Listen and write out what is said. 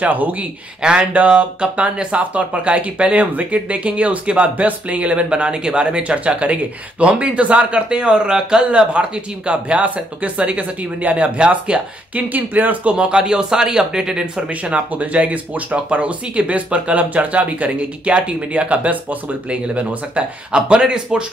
होगी। एंड कप्तान ने साफ तौर पर कहा है कि पहले हम विकेट देखेंगे, उसके बाद बेस्ट प्लेइंग 11 बनाने के बारे में चर्चा करेंगे। तो हम भी इंतजार करते हैं और कल भारतीय टीम का अभ्यास है, तो किस तरीके से टीम इंडिया ने अभ्यास किया, किन किन प्लेयर्स को मौका दिया, वो सारी अपडेटेड इंफॉर्मेशन आपको मिल जाएगी स्पोर्ट्स टॉक पर। और उसी के बेस पर कल हम चर्चा भी करेंगे कि क्या टीम इंडिया का best possible playing 11 हो सकता है। अब बने रहिए स्पोर्ट्स।